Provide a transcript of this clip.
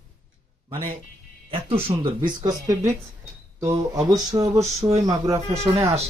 মানে এত সুন্দর বিসকস ফেব্রিক্স। তো অবশ্যই অবশ্যই মাগুরা ফ্যাশনে।